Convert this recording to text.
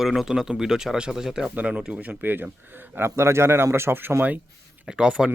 করে নতুন নতুন ভিডিও ছাড়ার সাথে সাথে আপনারা নোটিফিকেশন পেয়ে যান। আর আপনারা জানেন আমরা সব সময় একটা অফার।